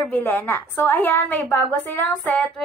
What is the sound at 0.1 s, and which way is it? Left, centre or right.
A woman's voice, left.